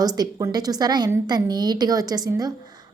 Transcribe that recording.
తిప్పుకుంటే చూసారా ఎంత నీట్గా వచ్చేసిందో.